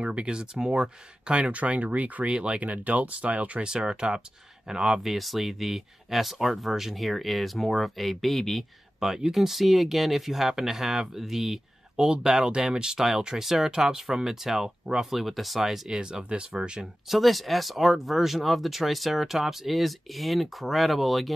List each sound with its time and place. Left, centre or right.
0.0 s speech: right
1.5 s speech: right
2.2 s speech: right
3.6 s speech: right
5.0 s speech: centre
9.0 s speech: centre
15.9 s speech: right
17.1 s speech: centre